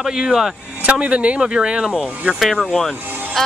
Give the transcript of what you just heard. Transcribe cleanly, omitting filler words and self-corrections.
How about you tell me the name of your animal, your favorite one?